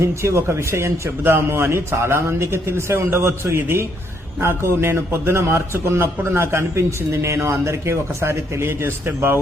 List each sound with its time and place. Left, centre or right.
0.0 s a man's voice: right